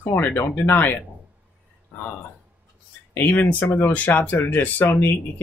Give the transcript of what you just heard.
Corner, don't deny it. Even some of those shops that are just so neat, you